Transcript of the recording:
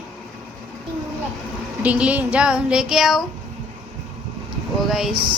ढींगली, जाओ लेके आओ। ओ गाइस।